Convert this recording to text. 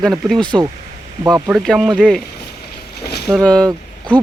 गणपती उत्सव बापट कॅम्पमध्ये तर खूप.